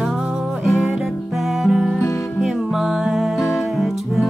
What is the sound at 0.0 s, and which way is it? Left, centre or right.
Music, centre.